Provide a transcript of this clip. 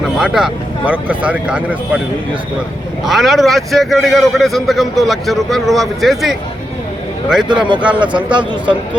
మాట మరొక్కసారి కాంగ్రెస్ పార్టీ రుజువు చేసుకున్నది. ఆనాడు రాజశేఖర రెడ్డి గారు ఒకటే సంతకంతో 1,00,000 రూపాయలు రుణమాఫీ చేసి రైతుల ముఖాల.